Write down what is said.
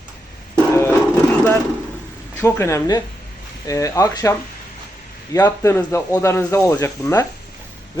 Ucuzlar çok önemli. Akşam yattığınızda odanızda olacak bunlar.